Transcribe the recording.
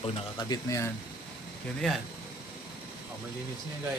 Pag nakakabit na yan, yun na yan. O, malinis na yan, guys.